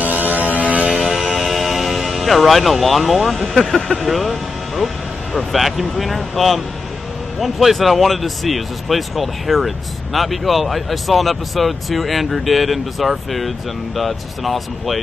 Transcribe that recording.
You got riding a lawnmower? Really? Nope. Or a vacuum cleaner? One place that I wanted to see is this place called Harrods. Not because, well, I saw an episode 2 Andrew did in Bizarre Foods, and it's just an awesome place.